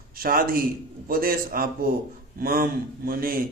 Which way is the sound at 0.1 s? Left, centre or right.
Right.